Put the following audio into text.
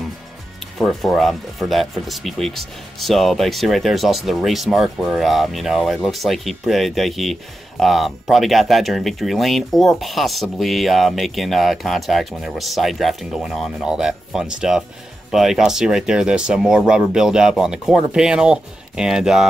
For the Speedweeks. So, but you see right there is also the race mark where you know, it looks like he probably got that during victory lane, or possibly making contact when there was side drafting going on and all that fun stuff. But you can also see right there, there's some more rubber buildup on the corner panel, and